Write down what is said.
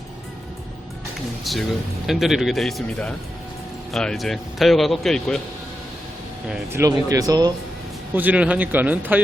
지금 핸들이 이렇게 돼 있습니다. 아, 이제 타이어가 꺾여 있고요. 네, 딜러분께서 후진을 하니까는 타이어.